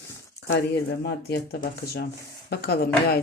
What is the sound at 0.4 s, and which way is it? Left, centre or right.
Speech, left.